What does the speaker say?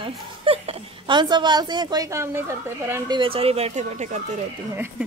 हम सब आलसी हैं, कोई काम नहीं करते, पर आंटी बेचारी बैठे बैठे करती रहती है।